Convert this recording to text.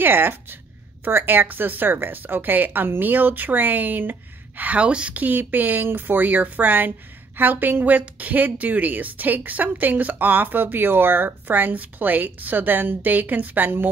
Gift for acts of service, okay? A meal train, housekeeping for your friend, helping with kid duties. Take some things off of your friend's plate so then they can spend